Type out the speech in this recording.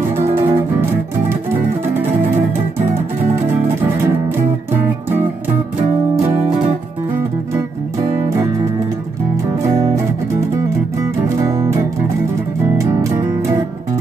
(no speech)